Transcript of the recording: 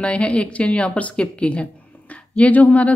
बनाए हैं, एक चेन यहाँ पर स्किप की है। ये जो हमारा